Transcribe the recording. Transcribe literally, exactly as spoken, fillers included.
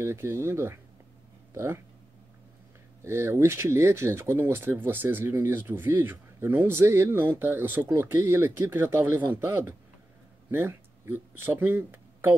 Ele aqui ainda, tá? É, o estilete, gente, quando eu mostrei pra vocês ali no início do vídeo, eu não usei ele não, tá? Eu só coloquei ele aqui porque já tava levantado, né? Eu, só pra mim